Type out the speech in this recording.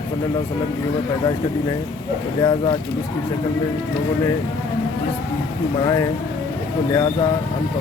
सल्लल्लाहु अलैहि वसल्लम की यौम पैदाइश का दिन है, तो लिहाजा जुलूस की शक्ल में लोगों ने इस ईद को मनाए हैं। तो लिहाजा हम।